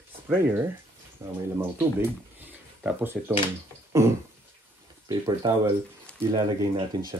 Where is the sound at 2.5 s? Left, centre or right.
Centre.